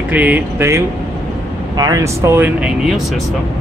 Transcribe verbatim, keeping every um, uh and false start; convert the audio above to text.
They are installing a new system.